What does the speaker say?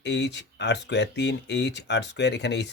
H R square, 3 H R square, এখানে H.